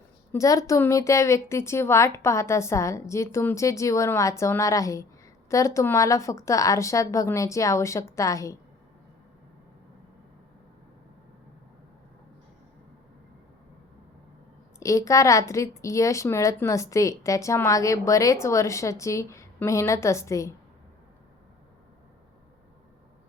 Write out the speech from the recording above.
जर तुम्ही त्या व्यक्तीची वाट पाहत असाल जी तुमचे जीवन वाचवणार आहे, तर तुम्हाला फक्त आरशात बघण्याची आवश्यकता आहे. एका रात्रीत यश मिळत नसते, त्याच्यामागे बरेच वर्षाची मेहनत असते.